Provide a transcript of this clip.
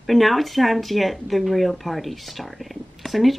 But now it's time to get the real party started. So I need to